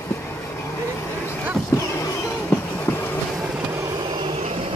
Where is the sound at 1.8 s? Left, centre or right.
Left.